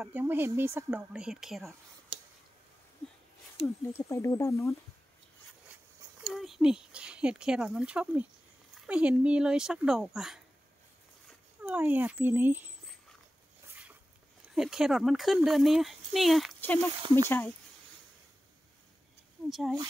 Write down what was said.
ยังไม่เห็นมีสักดอกเลยเห็ดแครอท เดี๋ยวจะไปดูด้านโน้น นี่เห็ดแครอทมันชอบมี ไม่เห็นมีเลยสักดอกอะ อะไรอะปีนี้ เห็ดแครอทมันขึ้นเดือนนี้ นี่ไงใช่ไหมไม่ใช่ ไม่ใช่